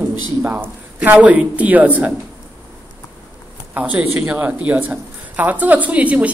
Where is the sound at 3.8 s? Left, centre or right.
Centre.